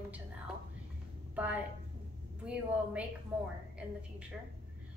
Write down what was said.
To now, but we will make more in the future.